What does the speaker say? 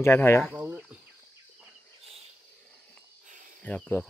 Trai thầy á. Đây là cửa.